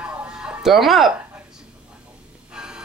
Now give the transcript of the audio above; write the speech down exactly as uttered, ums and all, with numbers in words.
Throw 'em up.